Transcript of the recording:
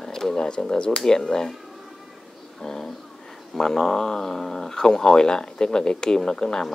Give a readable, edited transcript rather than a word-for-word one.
Đấy, bây giờ chúng ta rút điện ra. Đấy, mà nó không hồi lại, tức là cái kim nó cứ nằm.